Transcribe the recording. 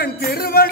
திருவடி.